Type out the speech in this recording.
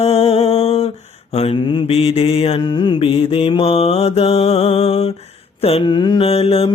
அன்பிதே அன்பிதே மாதா, தன்னலம்.